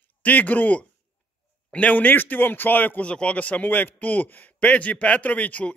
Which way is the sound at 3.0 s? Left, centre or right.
Left.